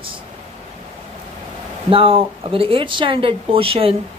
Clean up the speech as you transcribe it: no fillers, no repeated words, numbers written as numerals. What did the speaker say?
Now our 8th standard portion.